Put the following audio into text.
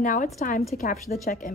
Now it's time to capture the check image.